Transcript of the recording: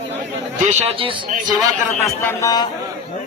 देशाची सेवा करत असताना.